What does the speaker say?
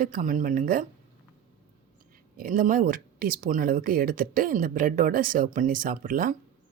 Comment பண்ணுங்கள். இந்த மாதிரி ஒரு டீஸ்பூன் அளவுக்கு எடுத்துகிட்டு இந்த ப்ரெட்டோட சர்வ் பண்ணி சாப்பிட்லாம்.